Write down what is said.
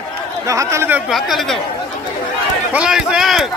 দাও, হাততালি দাও, একটু হাততালি দাও। ফলাইছে।